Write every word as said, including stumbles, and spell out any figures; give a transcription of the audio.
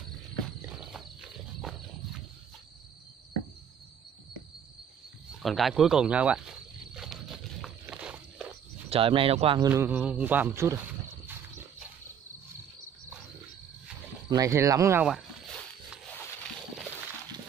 Còn cái cuối cùng nha các bạn. Trời hôm nay nó quang hơn hôm qua một chút rồi. Hôm nay thấy nóng nha các bạn.